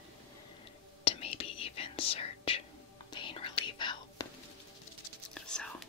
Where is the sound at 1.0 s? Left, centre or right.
Left.